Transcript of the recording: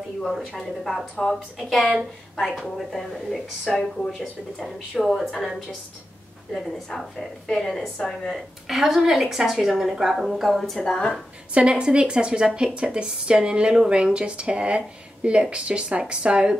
One, which I love about Todbs. Again, like all of them, it looks so gorgeous with the denim shorts, and I'm just loving this outfit, feeling it so much. I have some little accessories I'm going to grab and we'll go on to that. So next to the accessories, I picked up this stunning little ring just here. Looks just like so.